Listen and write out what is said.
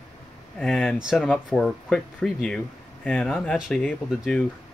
and set them up for a quick preview, and I'm actually able to do